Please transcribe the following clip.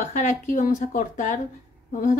Bajar aquí, vamos a cortar, vamos a